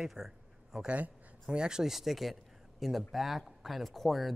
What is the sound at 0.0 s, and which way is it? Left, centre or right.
Speech, centre.